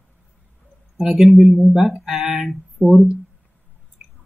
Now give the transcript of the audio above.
And again we'll move back, and fourth.